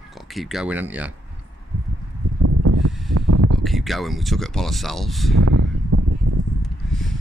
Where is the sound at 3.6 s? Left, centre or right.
Centre.